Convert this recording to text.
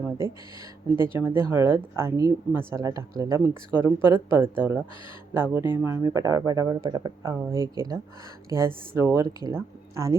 आणि त्याच्यामध्ये हळद आणि मसाला टाकलेला मिक्स करून परत परतवलं. लागू नये म्हणून मी पटापट पटापट पटापट हे केलं, गॅस स्लोवर केला आणि.